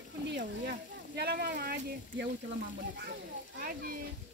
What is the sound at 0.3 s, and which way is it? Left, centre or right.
Speech, right.